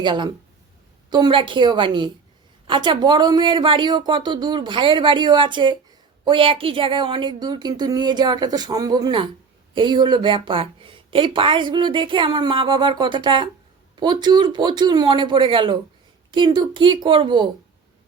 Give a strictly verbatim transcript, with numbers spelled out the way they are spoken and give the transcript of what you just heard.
গেলাম, তোমরা খেয়েও বানিয়ে। আচ্ছা, বড় মেয়ের বাড়িও কত দূর, ভাইয়ের বাড়িও আছে ওই একই জায়গায় অনেক দূর, কিন্তু নিয়ে যাওয়াটা তো সম্ভব না। এই হলো ব্যাপার। এই পায়েসগুলো দেখে আমার মা বাবার কথাটা প্রচুর প্রচুর মনে পড়ে গেল, কিন্তু কি করব।